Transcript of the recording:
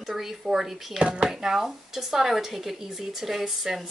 3:40 p.m. right now. Just thought I would take it easy today since